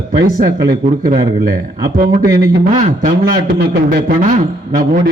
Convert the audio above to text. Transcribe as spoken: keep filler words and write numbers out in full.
பைசாக்களை கொடுக்கிறார்களே, அப்ப மட்டும் இனிக்குமா தமிழ்நாட்டு மக்களுடைய பணம்? நான் மோடி.